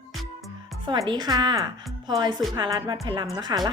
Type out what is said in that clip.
สวัสดีค่ะพลอยสุภารัตน์วัดไผ่ลำนะคะ